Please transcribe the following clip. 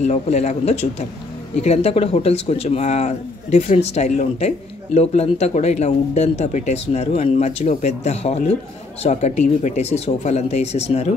లోపల ఎలాగుందో చూద్దాం. ఇక్కడంతా కూడా హోటల్స్ కొంచెం డిఫరెంట్ స్టైల్లో ఉంటాయి. లోపలంతా కూడా ఇట్లా వుడ్ అంతా పెట్టేస్తున్నారు. అండ్ మధ్యలో పెద్ద హాలు. సో అక్కడ టీవీ పెట్టేసి సోఫాలంతా వేసేస్తున్నారు.